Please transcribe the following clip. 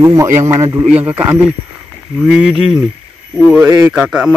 Mau yang mana dulu yang kakak ambil? Widih nih. Woi, kakak.